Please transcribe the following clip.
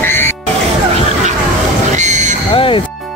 哎。